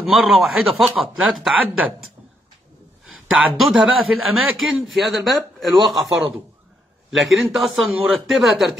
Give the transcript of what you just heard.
مرة واحدة فقط، لا تتعدد. تعددها بقى في الأماكن في هذا الباب الواقع فرضه، لكن أنت أصلا مرتبها ترتيب.